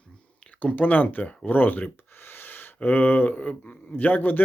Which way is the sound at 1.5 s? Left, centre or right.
Left.